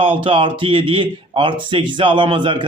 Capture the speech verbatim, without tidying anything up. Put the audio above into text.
altı, artı yedi, artı sekizi alamaz arkadaşlar.